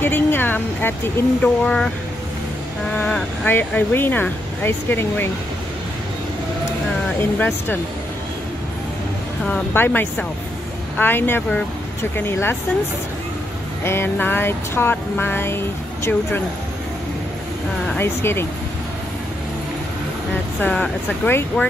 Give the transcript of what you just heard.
Skating at the indoor arena ice skating rink in Reston by myself. I never took any lessons, and I taught my children ice skating. It's a great work.